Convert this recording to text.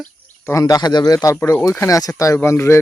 তখন দেখা যাবে। তারপরে ওইখানে আছে তাইওয়ান রেড।